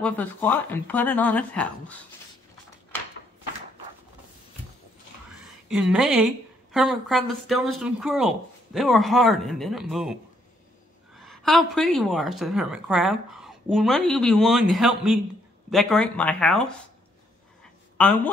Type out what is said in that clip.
With his claw and put it on his house. In May, Hermit Crab discovered some krill. They were hard and didn't move. "How pretty you are," said Hermit Crab. "Will one of you be willing to help me decorate my house? I